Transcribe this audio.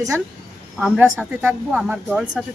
যান। আমরা সাথে থাকবো, আমার দল সাথে।